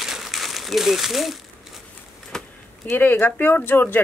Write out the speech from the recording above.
ये देखिए, ये रहेगा प्योर जॉर्जेट।